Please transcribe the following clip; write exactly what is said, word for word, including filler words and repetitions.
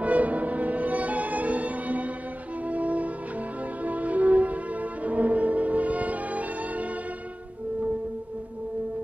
(no speech)